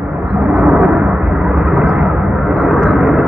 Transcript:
(no speech)